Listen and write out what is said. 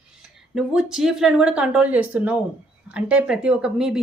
నువ్వు చీఫ్లను కూడా కంట్రోల్ చేస్తున్నావు. అంటే ప్రతి ఒక్క మీ.